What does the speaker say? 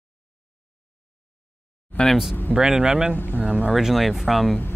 My name's Brandon Redmann. I'm originally from